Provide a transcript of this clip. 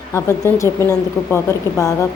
అబద్ధం చెప్పినందుకు పోకరికి బాగా.